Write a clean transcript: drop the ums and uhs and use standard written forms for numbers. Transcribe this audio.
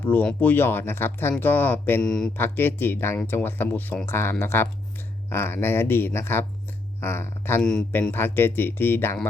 หลวงปู่หยอดนะครับ ท่านก็เป็นพระเกจิดังจังหวัดสมุทรสงครามนะครับ ในอดีตนะครับ ท่านเป็นพระเกจิที่ดัง